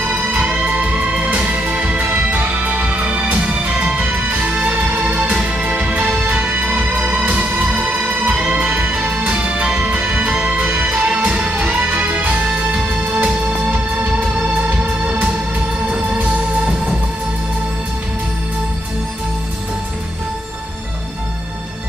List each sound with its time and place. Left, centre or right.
0.3 s music: right
15.9 s music: centre